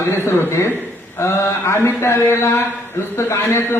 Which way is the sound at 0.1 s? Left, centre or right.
Left.